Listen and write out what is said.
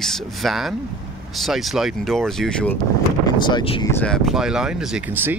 Van, side sliding door as usual. Inside she's ply lined, as you can see.